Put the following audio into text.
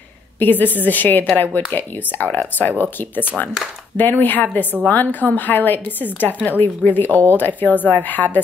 because this is a shade that I would get use out of, so I will keep this one. Then we have this Lancome highlight. This is definitely really old. I feel as though I've had this